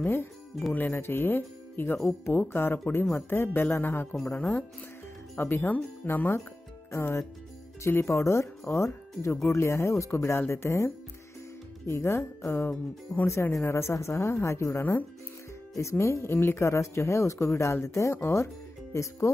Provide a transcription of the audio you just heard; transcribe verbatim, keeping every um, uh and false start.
में भून लेना चाहिए। ಈಗ ಉಪ್ಪು, ಖಾರ ಪುಡಿ ಮತ್ತು ಬೆಲ್ಲನ ಹಾಕೊಂಡ್ಬಿಡೋಣ. अभी हम नमक, चिली पाउडर और जो गुड़ लिया है उसको भी डाल देते हैं। ಈಗ ಹುಣಸೆ ಹಣ್ಣಿನ ರಸ ಸಹ ಹಾಕಿಬಿಡೋಣ. इसमें इमली का रस जो है उसको भी डाल देते हैं और इसको।